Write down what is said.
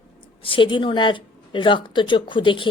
সেদিন ওনার রক্তচক্ষু দেখে।